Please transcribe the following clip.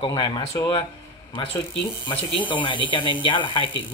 Con này mã số 9, mã số 9 con này để cho anh em giá là 2 triệu.